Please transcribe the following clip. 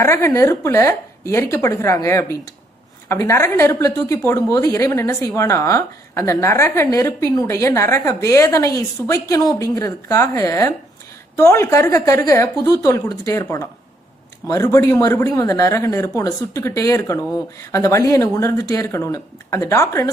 நரக நெருப்புல எரிக்கப்படுகிறாங்க அப்படின்ட்டு. அப்படி நரக நெருப்புல தூக்கி போடும்போது இறைவன் என்ன செய்வானா, அந்த நரக நெருப்பினுடைய நரக வேதனையை சுவைக்கணும் அப்படிங்கிறதுக்காக தோல் கருக கருக புது தோல் கொடுத்துட்டே இருப்பானா. மறுபடியும் மறுபடியும் அந்த நரக நெருப்பு உன்னை சுட்டுக்கிட்டே இருக்கணும், அந்த வலியை உணர்ந்துட்டே இருக்கணும்னு. அந்த டாக்டர் என்ன